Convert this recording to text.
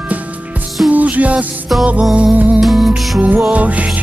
Cóż ja z tobą czułości.